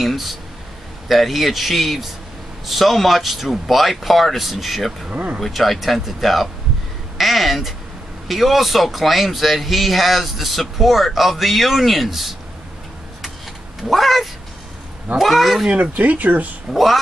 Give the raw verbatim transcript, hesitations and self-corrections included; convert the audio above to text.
That he achieved so much through bipartisanship, Mm. which I tend to doubt, and he also claims that he has the support of the unions. What? What? Not the Union of Teachers. What?